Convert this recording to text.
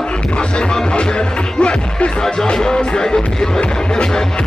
Mash him up again. Well, this a job works where the people them defend.